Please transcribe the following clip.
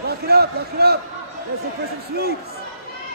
Lock it up, lock it up. Let's look for some sweeps.